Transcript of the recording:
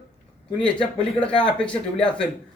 कुणी याच्या पलीकडे काय अपेक्षा ठेवली असेल.